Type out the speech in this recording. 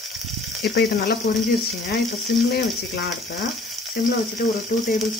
இப்போ இது நல்லா பொரிஞ்சிருச்சுங்க. இப்போ சிம்லேயே வச்சுக்கலாம். அடுப்பை சிம்மில் வச்சுட்டு ஒரு 2 டேபிள்